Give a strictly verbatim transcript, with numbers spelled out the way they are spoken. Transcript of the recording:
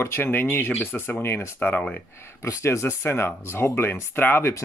Není, že byste se o něj nestarali. Prostě ze sena, z hoblin, z trávy.